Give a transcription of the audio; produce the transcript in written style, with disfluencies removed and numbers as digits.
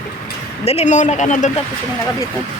Dali muna ka na doon, tapos tingin ako dito.